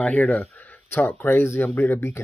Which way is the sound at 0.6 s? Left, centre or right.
Left.